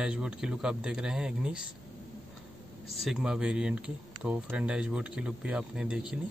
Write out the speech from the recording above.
Dashboard की look आप देख रहे हैं Ignis sigma variant की। तो फ्रंट डैशबोर्ड की लुक भी आपने देखी ली।